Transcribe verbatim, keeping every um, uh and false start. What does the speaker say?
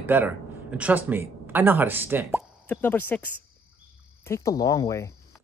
Better. And trust me, I know how to stink. Tip number six, take the long way.